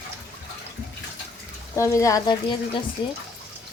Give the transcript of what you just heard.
তো আমি যে আদা দিয়ে দিতেছি।